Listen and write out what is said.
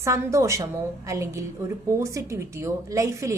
സന്തോഷമോ അല്ലെങ്കിൽ ഒരു പോസിറ്റിവിറ്റിയോ ലൈഫിൽ.